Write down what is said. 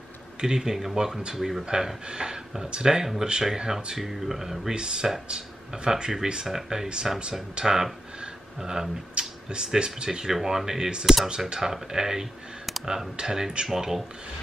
Good evening and welcome to WeRepair. Today I'm going to show you how to factory reset a Samsung Tab. This particular one is the Samsung Tab A 10-inch model.